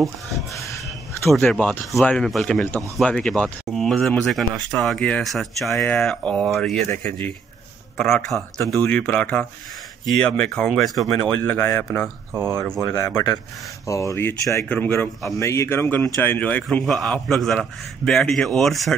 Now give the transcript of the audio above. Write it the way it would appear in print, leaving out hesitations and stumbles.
थोड़ी देर बाद वाइवे में बल्कि मिलता हूँ, वाइवे के बाद। मज़े मज़े का नाश्ता आ गया है, ऐसा चाय है और ये देखें जी पराठा, तंदूरी पराठा। ये अब मैं खाऊंगा, इसको मैंने ऑयल लगाया अपना और वो लगाया बटर, और ये चाय गरम गरम। अब मैं ये गरम गरम चाय एंजॉय करूँगा, आप लोग ज़रा बैठिए और।